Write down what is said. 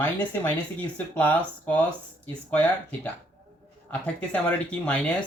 মাইনাসে মাইনাসে কি হচ্ছে? Plus cos square theta. আর থাকতেছে আমার এটা কি? মাইনাস।